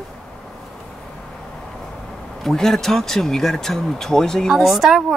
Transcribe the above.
We got to talk to him. You got to tell him the toys that you want. All the Star Wars.